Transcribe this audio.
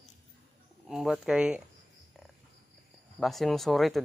Buat kay basin mo suri to.